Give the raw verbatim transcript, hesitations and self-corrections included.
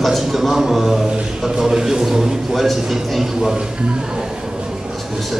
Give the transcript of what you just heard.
Pratiquement, euh, j'ai pas peur de le dire, aujourd'hui, pour elle, c'était injouable. Parce que cette